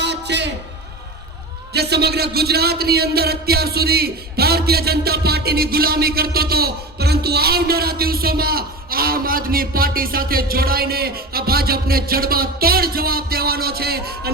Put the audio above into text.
છે જે સમગ્ર ગુજરાતની અંદર અત્યાર સુધી ભારતીય જનતા પાર્ટીની ગુલામી કરતો હતો, પરંતુ આવનારા દિવસોમાં આમ આદમી પાર્ટી સાથે જોડાઈને આ ભાજપને જડબા તોડ જવાબ દેવાનો છે. અને